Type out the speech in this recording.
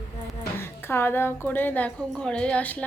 খাওয়া দাওয়া করে দেখো ঘরে আসলাম।